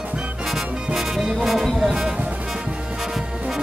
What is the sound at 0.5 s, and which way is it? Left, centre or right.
Music, centre.